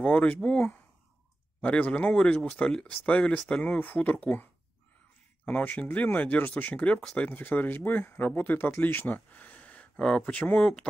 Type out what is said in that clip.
Резьбу, нарезали новую резьбу, ставили стальную футорку. Она очень длинная, держится очень крепко, стоит на фиксаторе резьбы, работает отлично. Почему